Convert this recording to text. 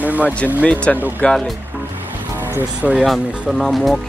Imagine meat and ugali. It was so yummy. So now I'm walking.